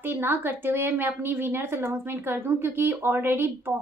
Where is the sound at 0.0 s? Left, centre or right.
Right.